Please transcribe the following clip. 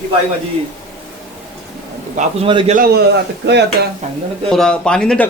बाई माझी बापूस मध्ये गेला व आता काय आता सांगणार ना, पाणी नाही टाक.